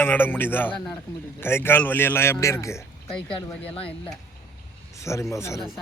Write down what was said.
நடக்க முடியுதா? நல்லா நடக்க முடியுது. கை கால் வலியெல்லாம் எப்படி இருக்கு? கை கால் வலியெல்லாம் இல்லை. சரிம்மா, சரிம்மா.